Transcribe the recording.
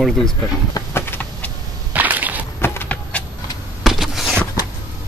Možda uspem.